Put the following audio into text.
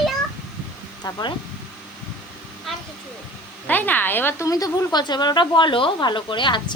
তারপরে? আর কিছু। তাই না? এবার তুমি তো ভুল করছো, এবার ওটা বলো ভালো করে। আচ্ছা।